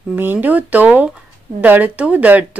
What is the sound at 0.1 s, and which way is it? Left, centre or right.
Speech, right.